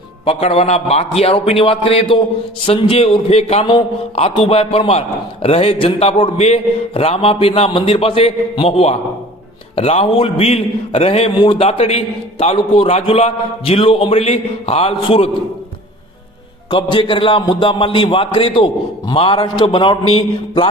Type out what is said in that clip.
પકડવાના બાકી આરોપીની વાત કરીએ તો સંજય ઉર્ફે કાનો આતુભાઈ પરમાર, રહે જનતા પ્લોટ 2, રામાપીરના મંદિર પાસે, મહુવા. રાહુલ ભીલ, રહે મૂળ દાતડી, તાલુકો રાજુલા, જિલ્લો અમરેલી, હાલ સુરત. કબજે કરેલા મુદ્દામાલની વાત કરીએ તો મહારાષ્ટ્ર બનાવટની.